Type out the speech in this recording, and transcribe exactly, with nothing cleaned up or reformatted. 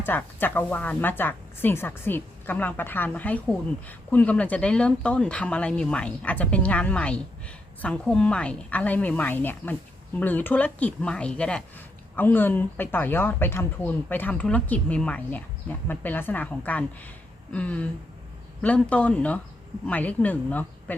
จากจักรวาลมาจากสิ่งศักดิ์สิทธิ์กำลังประทานมาให้คุณ คุณกำลังจะได้เริ่มต้นทำอะไรใหม่ๆ อาจจะเป็นงานใหม่ สังคมใหม่อะไรใหม่ ๆ เนี่ยมันหรือธุรกิจใหม่ก็ได้ เอาเงินไปต่อยอดไปทำทุนไปทำธุรกิจใหม่ ๆ เนี่ยเนี่ยมันเป็นลักษณะของการ อืม เริ่มต้นเนาะหมายเลขหนึ่งเนาะเป็น